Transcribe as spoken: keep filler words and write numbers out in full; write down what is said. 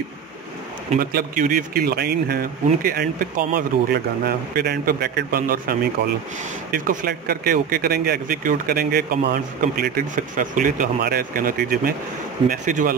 मतलब क्यूरीज की लाइन है, उनके एंड पे कॉमा ज़रूर लगाना है, फिर एंड पे ब्रैकेट बंद और सेमी कॉलन। इसको सेलेक्ट करके ओके करेंगे, एग्जीक्यूट करेंगे, commands completed successfully. तो हमारा इसके नतीजे में मैसेज वाला।